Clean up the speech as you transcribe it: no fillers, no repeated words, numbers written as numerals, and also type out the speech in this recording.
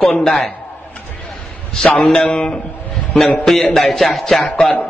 គុណដែរ សមនឹងពាក្យដែលចាស់ចាស់គាត់។